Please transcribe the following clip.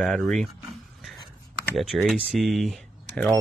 Battery. You got your AC. It all